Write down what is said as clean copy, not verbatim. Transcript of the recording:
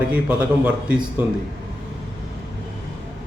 ఈ పథకం వర్తిస్తుంది.